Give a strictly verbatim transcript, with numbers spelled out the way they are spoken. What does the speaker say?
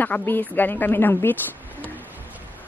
Nakabihis, galing kami ng beach.